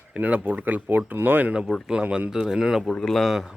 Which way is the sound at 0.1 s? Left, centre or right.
Right.